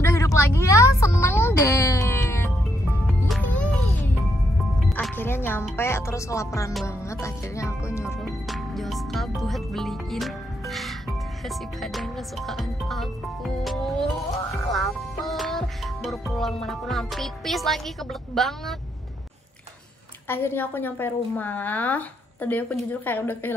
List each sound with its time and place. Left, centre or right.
0.0 s a sound: centre
3.1 s music: centre
14.5 s speech: centre
20.2 s a woman's voice: centre